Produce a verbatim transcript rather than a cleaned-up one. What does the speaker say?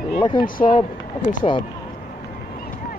Like and sub, like and sub.